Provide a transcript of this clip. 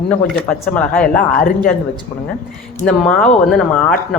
இன்னும் கொஞ்சம் பச்சை மிளகாய் எல்லாம் அரிஞ்சாந்து வச்சுக்கணுங்க. இந்த மாவை வந்து நம்ம ஆட்டின.